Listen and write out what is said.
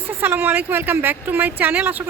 আসসালামু আলাইকুম, welcome back to my channel. Asha